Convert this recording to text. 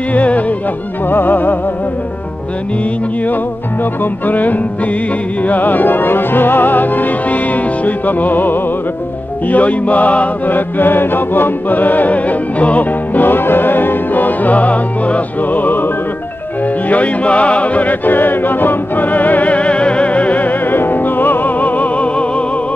Quieras más. De niño no comprendía tu sacrificio y tu amor. Y hoy, madre, que no comprendo, no tengo ya corazón. Y hoy, madre, que no comprendo.